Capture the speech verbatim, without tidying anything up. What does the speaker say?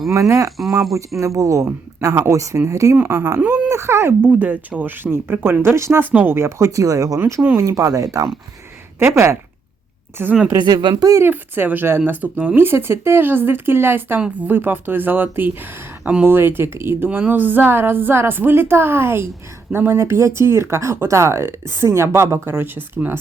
В мене, мабуть, не було. Ага, ось він, грім. Ага. Ну, нехай буде, чого ж ні. Прикольно. До речі, на основу я б хотіла його. Ну чому мені падає там? Тепер сезонний призив вампирів, це вже наступного місяця теж звідкілясь там випав той золотий амулетик. І думаю, ну зараз, зараз, вилітай! На мене п'ятірка. Ота синя баба, коротше, з ким вона.